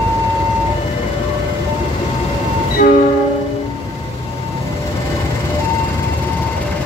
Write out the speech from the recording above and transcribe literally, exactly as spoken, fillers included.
(no speech)